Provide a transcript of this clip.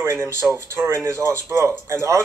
Himself touring his art's block and.